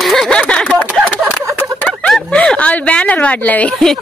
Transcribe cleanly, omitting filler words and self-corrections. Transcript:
ಅಲ್ಲಿ ಬ್ಯಾನರ್ ಮಾಡ್ಲವೇ.